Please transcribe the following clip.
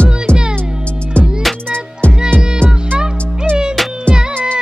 قليل ما بخل حق الناس.